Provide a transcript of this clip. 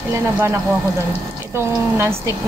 Ilan na ba nakuha ko doon? Itong non-stick.